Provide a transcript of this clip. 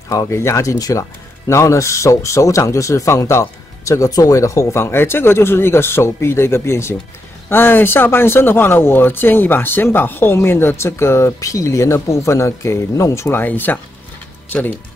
好，给压进去了。然后呢，手掌就是放到这个座位的后方，哎，这个就是一个手臂的一个变形。哎，下半身的话呢，我建议吧，先把后面的这个屁帘的部分呢给弄出来一下，这里。